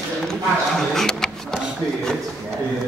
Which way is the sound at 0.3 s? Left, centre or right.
Centre.